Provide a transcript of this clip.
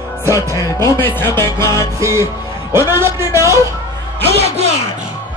So tell mommy say me gone see. When you ready now? I want go on.